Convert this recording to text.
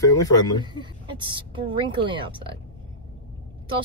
Family friendly. It's sprinkling outside. It's all